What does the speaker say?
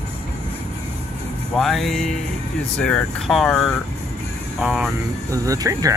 Why is there a car on the train track?